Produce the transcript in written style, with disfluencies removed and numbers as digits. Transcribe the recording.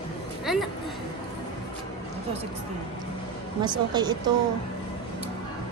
Ano? Ito, 16. Mas okay ito.